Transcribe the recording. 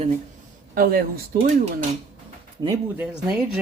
Але густою вона не буде. З неї.